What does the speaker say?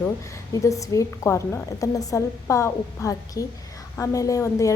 ಇದು sweet corn. ಅದನ್ನು ಸ್ವಲ್ಪ ಉಪ್ಪು ಹಾಕಿ ಆಮೇಲೆ ಒಂದು.